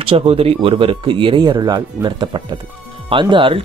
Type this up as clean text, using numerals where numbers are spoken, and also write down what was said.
சகோதரி ஒருவருக்கு இறையருளால் உணர்த்தப்பட்டது. அந்த அருள்